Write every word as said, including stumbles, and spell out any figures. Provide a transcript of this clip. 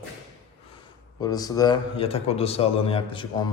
Burası da yatak odası alanı, yaklaşık on.